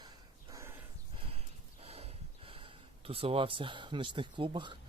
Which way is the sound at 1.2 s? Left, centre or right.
Right.